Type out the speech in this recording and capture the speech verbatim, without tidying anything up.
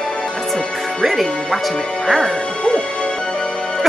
That's so pretty, watching it burn. Ooh.